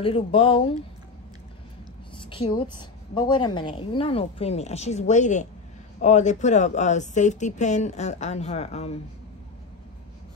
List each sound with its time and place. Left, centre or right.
0.0 s speech: centre
2.6 s speech: centre